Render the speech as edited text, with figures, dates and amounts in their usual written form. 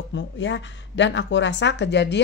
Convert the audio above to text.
Ya. Dan aku rasa kejadian